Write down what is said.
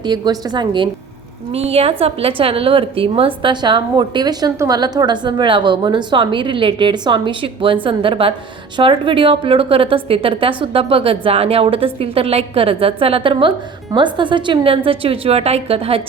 एक गोष्ट सांगेन, मी याच आपल्या चॅनलवरती मस्त अशा मोटिवेशन तुम्हाला थोडंसं मिळावं म्हणून स्वामी रिलेटेड, स्वामी शिकवण संदर्भात short video upload करत असते, तर त्यासुद्धा बघत जा आणि आवडत असतील तर लाईक करत जा. चला तर मग मस्त असं चिमण्यांचा चिवचिवाट ऐकत हा.